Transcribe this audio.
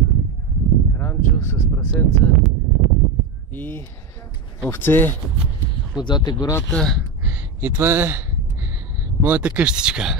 Ранчо с прасенца и овце. Отзад е гората. И това е моята къщичка.